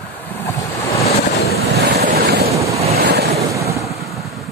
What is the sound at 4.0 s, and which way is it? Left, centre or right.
Waves, centre.